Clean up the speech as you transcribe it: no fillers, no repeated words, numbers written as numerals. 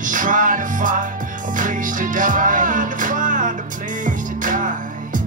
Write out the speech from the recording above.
Just trying to find a place to die. Trying to find a place to die.